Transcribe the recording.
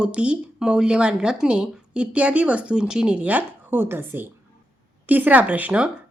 मोती, मौल्यवान रत्ने इत्यादी वस्तूंची निर्यात होत असे. तिसरा प्रश्न.